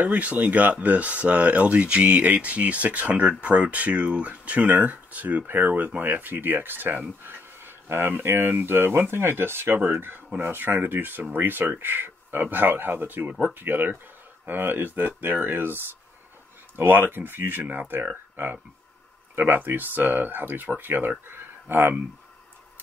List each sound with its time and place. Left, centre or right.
0.0 s speech: right